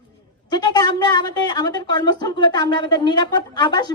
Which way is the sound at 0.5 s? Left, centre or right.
Centre.